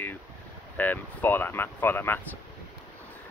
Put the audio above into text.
For that matter.